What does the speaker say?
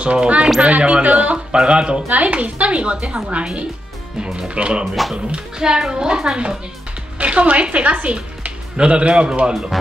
O como queráis llamarlo. Para el gato. ¿Lo habéis visto, Bigotes, alguna vez? No, no creo que lo han visto, ¿no? Claro. ¿Dónde está Bigotes? Es como este, casi. No te atrevas a probarlo.